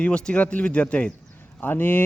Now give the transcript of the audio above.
ही वसतिगृहातील विद्यार्थी आहेत आणि.